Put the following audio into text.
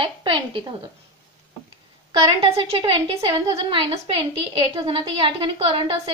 20,000. Current असेटचे 27,000 minus 28,000. आता या ठिकाणी करंट असेट.